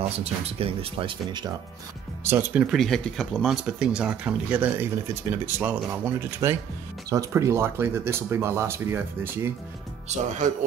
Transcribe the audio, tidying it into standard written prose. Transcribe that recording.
In terms of getting this place finished up. So it's been a pretty hectic couple of months, but things are coming together, even if it's been a bit slower than I wanted it to be. So it's pretty likely that this will be my last video for this year. So I hope all